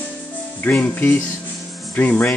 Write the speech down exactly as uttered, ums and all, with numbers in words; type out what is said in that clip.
Dream peace, dream rain.